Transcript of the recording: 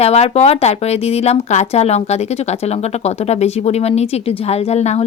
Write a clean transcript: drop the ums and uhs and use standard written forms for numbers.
দেওয়ার পর তারপরে দিয়ে দিলাম কাঁচা লঙ্কা। দেখেছো কাঁচা লঙ্কাটা কতটা বেশি পরিমাণ নিয়েছি, একটু ঝাল ঝাল না হলে।